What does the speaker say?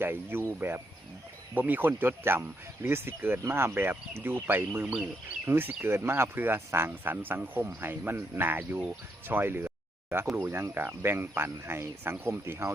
ใจอยู่แบบ บ่มีคนจดจำ หรือสิเกิดมาแบบอยู่ไปมื้อๆ หรือสิเกิดมาเพื่อสร้างสรรค์สังคมให้มันน่าอยู่ ช่วยเหลือ รู้หยังกะแบ่งปันให้สังคมที่เฮา